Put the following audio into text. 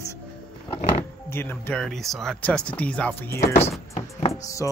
Getting them dirty. So I tested these out for years. So.